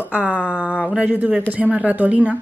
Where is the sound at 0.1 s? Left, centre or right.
Centre.